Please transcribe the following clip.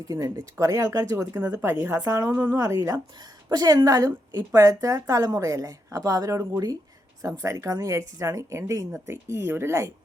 ചോദിക്കുന്നുണ്ട്. കുറേ ആൾക്കാർ ചോദിക്കുന്നത് പരിഹാസമാണോ എന്നൊന്നും അറിയില്ല. പക്ഷേ എന്നാലും ഇപ്പോഴത്തെ തലമുറയല്ലേ, അപ്പോൾ അവരോടും കൂടി സംസാരിക്കാമെന്ന് വിചാരിച്ചിട്ടാണ് എന്റെ ഇന്നത്തെ ഈ ഒരു ലൈവ്.